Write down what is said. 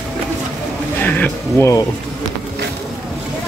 Whoa.